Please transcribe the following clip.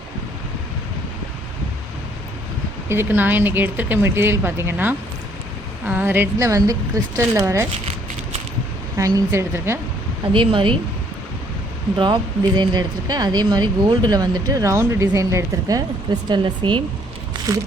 இதுக்கு நான் இன்றைக்கி எடுத்திருக்க மெட்டீரியல் பார்த்திங்கன்னா ரெட்டில் வந்து கிறிஸ்டலில் வர ஹேங்கிங்ஸ் எடுத்திருக்கேன். அதே மாதிரி ட்ராப் டிசைனில் எடுத்திருக்கேன். அதே மாதிரி கோல்டில் வந்துட்டு ரவுண்டு டிசைனில் எடுத்திருக்கேன். கிறிஸ்டலில் சேம். இது.